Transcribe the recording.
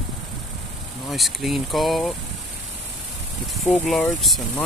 Nice clean car with fog lights and nice.